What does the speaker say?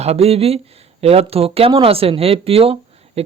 হাবিবি, এর অর্থ কেমন আছেন হে প্রিয়।